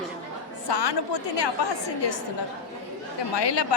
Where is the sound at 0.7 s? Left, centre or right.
Left.